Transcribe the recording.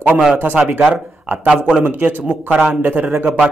ቆመ ተሳቢ ጋር አጣብቆ ለመግጨት ሙከራ እንደተደረገባቸው።